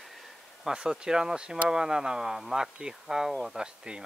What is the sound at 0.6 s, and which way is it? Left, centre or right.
Speech, centre.